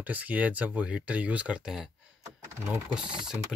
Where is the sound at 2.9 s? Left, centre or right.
Centre.